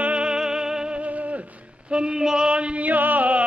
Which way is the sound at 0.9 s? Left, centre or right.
Right.